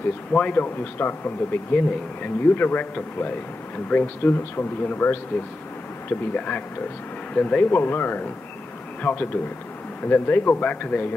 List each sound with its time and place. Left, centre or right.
0.3 s speech: left
0.9 s speech: left
1.7 s a man's voice: left
6.3 s a man's voice: left
7.8 s a man's voice: left